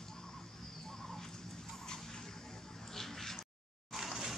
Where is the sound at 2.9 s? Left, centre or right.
Centre.